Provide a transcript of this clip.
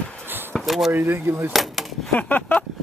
Don't worry, you didn't get loose.